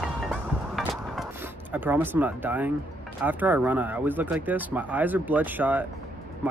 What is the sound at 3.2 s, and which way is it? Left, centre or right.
Speech, centre.